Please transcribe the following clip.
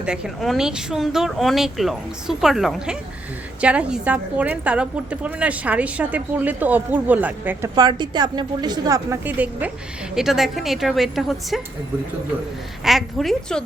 দেখেন অনেক সুন্দর, অনেক long, super long. হ্যাঁ, যারা হিজাব পরেন তারা পরতে পারবেন, আর শাড়ির সাথে পরলে তো অপূর্ব লাগবে। একটা পার্টিতে আপনি পরলে শুধু আপনাকেই দেখবে। এটা দেখেন, এটার ওয়েটটা হচ্ছে 1 ভরি 14। 1 ভরি।